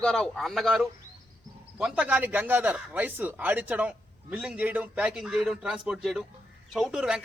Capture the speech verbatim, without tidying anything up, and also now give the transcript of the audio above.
రావు అన్నగారు, Ponthagani Gangadhar rice ఆడించడం, milling చేయడం, packing చేయడం, ట్రాన్స్పోర్ట్ చేయడం, చౌటూరు వెంకట.